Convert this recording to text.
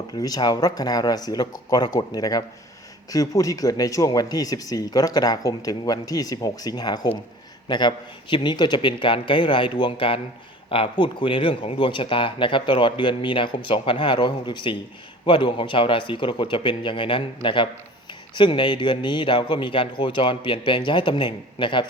หรือชาวลัคนาราศีกรกฎนี่นะครับ คือผู้ที่เกิดในช่วงวันที่ 14 กรกฎาคมถึงวันที่ 16 สิงหาคมนะครับ คลิปนี้ก็จะเป็นการไกด์รายดวงการ พูดคุยในเรื่องของดวงชะตานะครับ ตลอดเดือนมีนาคม 2564 ว่าดวงของชาวราศีกรกฎจะเป็นยังไงนั้นนะครับ ซึ่งในเดือนนี้ดาวก็มีการโคจรเปลี่ยนแปลงย้ายตำแหน่งนะครับ